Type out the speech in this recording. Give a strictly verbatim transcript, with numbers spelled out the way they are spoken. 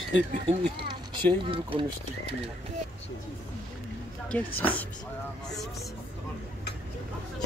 Beni şey gibi konuşturtuyor. Gel.